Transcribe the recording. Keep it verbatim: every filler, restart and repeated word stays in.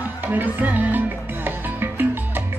Bersama.